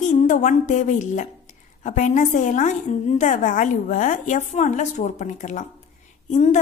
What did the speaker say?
இந்த 1 தேவையில்லை. அப்போ என்ன செய்யலாம், இந்த வேல்யூவை F1ல ஸ்டோர் பண்ணிக்கலாம். இந்த